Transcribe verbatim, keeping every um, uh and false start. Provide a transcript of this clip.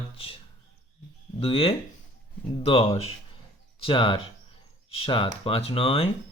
দুয়ে দশ, চার সাত, পাঁচ নয়।